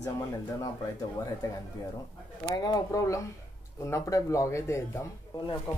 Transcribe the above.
Exam అని వెళ్తాను, అప్పుడైతే ఎవరైతే కనిపించారు. అయినా నో ప్రాబ్లం, ఉన్నప్పుడే బ్లాగ్ అయితే వేద్దాం. నేను ఒక.